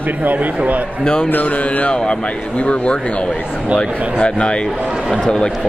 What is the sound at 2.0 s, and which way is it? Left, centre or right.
Speech, left.